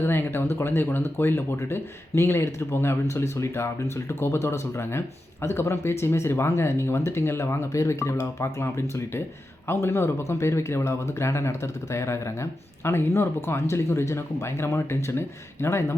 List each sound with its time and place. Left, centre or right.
0.0 s speech: left
8.6 s speech: left